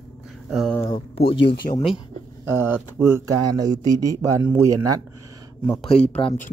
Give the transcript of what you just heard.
ពួកយើងខ្ញុំនេះធ្វើការនៅទីនេះបានមួយអាណត្តិ25។